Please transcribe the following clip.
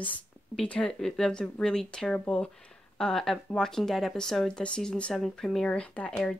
Because of the really terrible Walking Dead episode, the season 7 premiere that aired.